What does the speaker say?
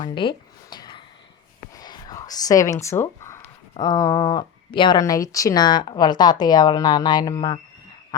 అండి. సేవింగ్స్ ఎవరన్నా ఇచ్చిన వాళ్ళ తాతయ్య, వాళ్ళ నాయనమ్మ.